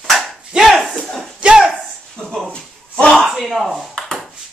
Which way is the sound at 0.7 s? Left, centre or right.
Centre.